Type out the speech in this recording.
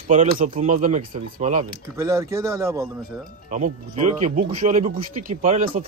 Parayla satılmaz demek istedi İsmail abi. Küpeli erkeğe de Ali abi aldı mesela. Ama diyor ki bu kuş öyle bir kuştu ki parayla satılmaz.